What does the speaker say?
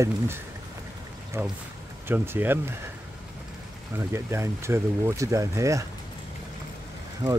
End of Jomtien. When I get down to the water down here. Oh,